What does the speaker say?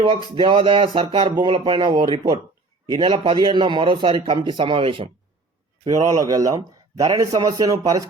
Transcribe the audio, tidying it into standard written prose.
వక్స్ దేవాదాయ సర్కార్ భూములపైన ఓ రిపోర్ట్. ఈ నెల 17న మరోసారి కమిటీ సమావేశం. వివరాల్లోకి వెళ్దాం. ధరణి సమస్యను.